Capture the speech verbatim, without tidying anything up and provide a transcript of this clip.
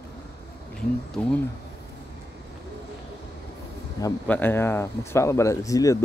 Lindona. É a, é a, como se fala? Brasília.